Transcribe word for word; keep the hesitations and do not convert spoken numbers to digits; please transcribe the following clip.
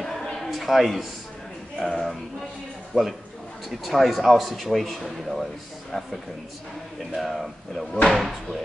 Ties, um, well, it, it ties our situation, you know, as Africans in a, in a world where.